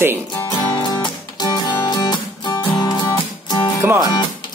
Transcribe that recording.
Sing. Come on.